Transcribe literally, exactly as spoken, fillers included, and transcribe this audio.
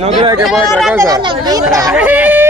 No creas que fue otra cosa.